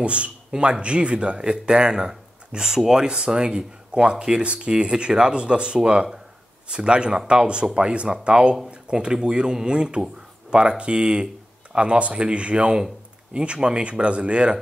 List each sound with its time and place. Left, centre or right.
0.0 s speech: right; by 3.1 s centre
3.1 s speech: right